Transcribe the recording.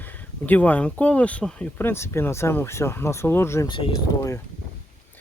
Вдіваємо колесо і, в принципі, на цьому все. Насолоджуємося їздою.